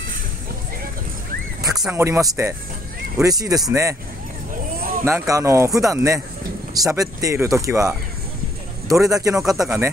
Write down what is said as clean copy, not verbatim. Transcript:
たくさんおりまして、嬉しいですね。なんか普段ね、喋っている時は、どれだけの方がね、